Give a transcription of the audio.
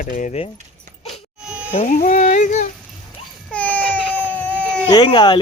ఏది? ఏం కావాలి?